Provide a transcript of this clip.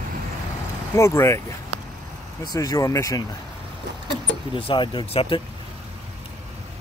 Hello, Greg. This is your mission, if you decide to accept it.